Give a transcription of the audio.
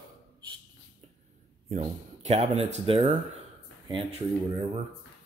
You know, cabinets there, pantry, whatever.